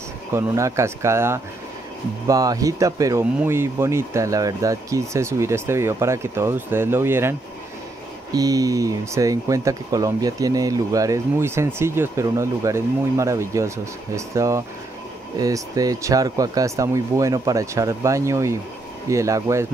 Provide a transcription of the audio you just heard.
Con una cascada bajita pero muy bonita. La verdad quise subir este video para que todos ustedes lo vieran y se den cuenta que Colombia tiene lugares muy sencillos, pero unos lugares muy maravillosos. Este charco acá está muy bueno para echar baño y el agua es